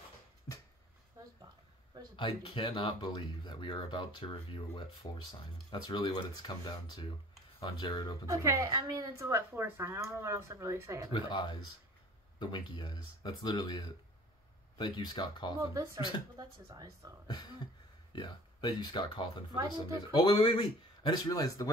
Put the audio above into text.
Where's bottom? Where's the I cannot believe that we are about to review a wet floor sign. That's really what it's come down to on Jared Opens a Box. Okay, I mean, it's a wet floor sign. I don't know what else to really say about With it. eyes. The winky eyes. That's literally it. Thank you, Scott Cawthon. Well, that's his eyes, though, isn't it? Yeah. Thank you, Scott Cawthon, for this amazing... Oh, wait, wait, wait, wait. I just realized the wet